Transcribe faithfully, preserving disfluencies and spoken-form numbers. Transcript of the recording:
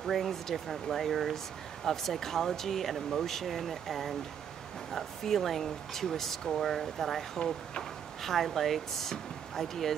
Brings different layers of psychology and emotion and uh, feeling to a score that I hope highlights ideas.